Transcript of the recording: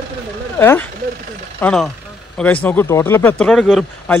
ആണോ? ഗൈസ് നോക്കൂ, ടോട്ടൽ ഇപ്പൊ എത്ര രൂപ കയറും? ആ.